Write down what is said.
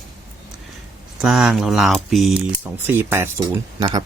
สร้างราวๆปี 2480 นะครับ